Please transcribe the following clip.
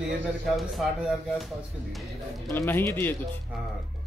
ये मेरे ख्याल से 60,000 के आसपास की दी। मतलब महंगी दी है कुछ? हाँ।